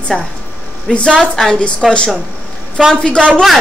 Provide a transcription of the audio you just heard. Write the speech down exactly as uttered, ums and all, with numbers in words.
Results and discussion. From figure one.